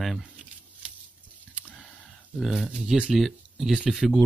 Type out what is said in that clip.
Если фигура